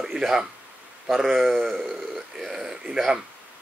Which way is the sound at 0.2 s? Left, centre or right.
Centre.